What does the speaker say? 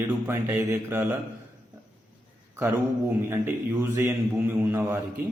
7.5 ఎకరాల కరువు భూమి అంటే యూజ్ చేయని భూమి ఉన్నవారికి.